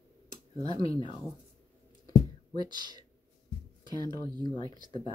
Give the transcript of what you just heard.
Let me know which candle you liked the best.